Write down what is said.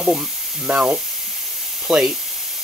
Mount plate.